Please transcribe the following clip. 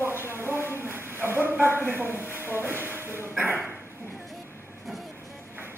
I wouldn't pack the phone.